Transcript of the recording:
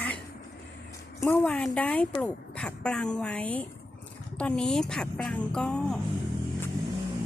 เมื่อวานได้ปลูกผักปลังไว้ ตอนนี้ผักปลังก็